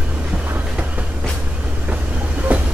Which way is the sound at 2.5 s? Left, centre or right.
Right.